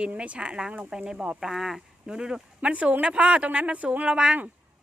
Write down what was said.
ดินไม่ชะล้างลงไปในบ่อปลาดูดูดูมันสูงนะพ่อตรงนั้นมันสูงระวัง